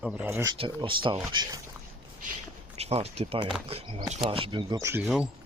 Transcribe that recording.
Dobra, resztę ostało się. Czwarty pająk. Na twarz bym go przyjął.